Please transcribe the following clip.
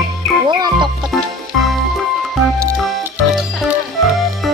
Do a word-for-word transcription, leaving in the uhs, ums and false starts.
Gua nggak takut.